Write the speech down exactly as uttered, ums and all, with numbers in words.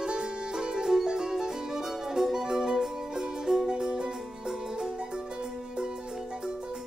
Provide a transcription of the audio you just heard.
(no speech)